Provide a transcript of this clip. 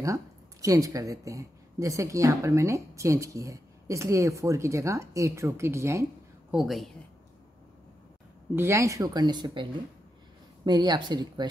Change कर देते हैं, जैसे कि यहाँ पर मैंने चेंज की है, इसलिए 4 की जगह 8 रो की डिज़ाइन हो गई है। डिज़ाइन शुरू करने से पहले मेरी आपसे रिक्वेस्ट।